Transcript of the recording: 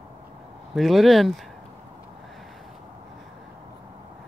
Reel it in.